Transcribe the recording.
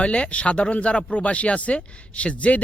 হলে সাধারণ যারা প্রবাসী আছে সে যে।